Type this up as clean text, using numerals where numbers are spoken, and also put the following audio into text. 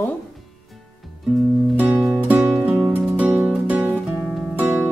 Bom?